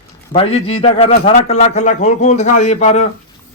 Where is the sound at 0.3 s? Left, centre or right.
Centre.